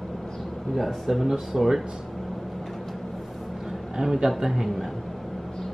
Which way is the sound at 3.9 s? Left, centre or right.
Centre.